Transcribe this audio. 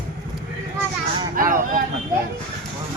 કાળો.